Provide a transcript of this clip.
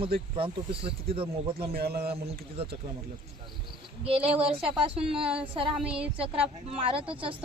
मध्ये प्रांत ऑफिसला कितीदा मोबदला मिळाला नाही म्हणून कितीदा चक्रा मारल्यात? गेल्या वर्षापासून सर, आम्ही चक्रा मारतच असतो.